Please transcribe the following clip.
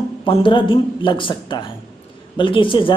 15 दिन लग सकता है, बल्कि इससे ज़्यादा।